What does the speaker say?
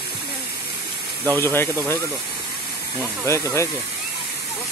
দাও, ওই যে ভাইকে দাও, ভাইকে দাও। ভাইকে ভাইকে।